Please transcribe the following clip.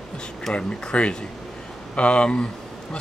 This is driving me crazy. Let's